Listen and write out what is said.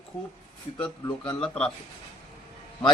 खूप तिथं लोकांना त्रास होतो.